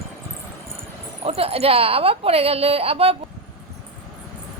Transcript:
ওটা যা, আবার পড়ে গেল, আবার।